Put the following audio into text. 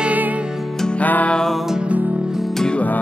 How you are.